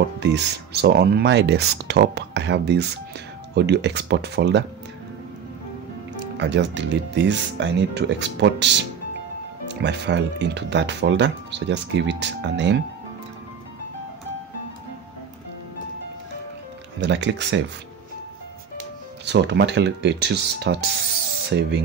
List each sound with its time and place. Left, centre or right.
0.2 s speech: right
6.3 s speech: right
17.0 s speech: right
19.2 s speech: right